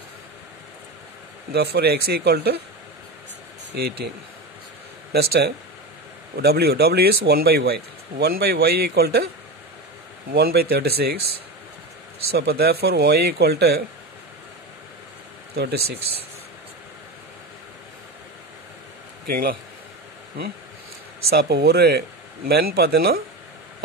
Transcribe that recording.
Therefore x equal to 18. Next W is 1 by y. 1 by y equal to 1 by 36. So அப்போ therefore y equal to 36. ஓகேங்களா? ம். So அப்போ ஒரு மென் பார்த்தீங்கன்னா.